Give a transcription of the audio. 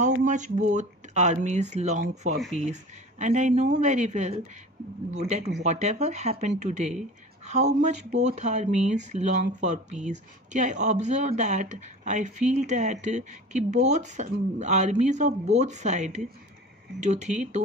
How much both armies long for peace. And I know very well that whatever happened today, how much both armies long for peace. कि I observe that, I feel that कि both armies of both side जो थी।